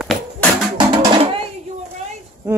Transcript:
Hey, are you all right?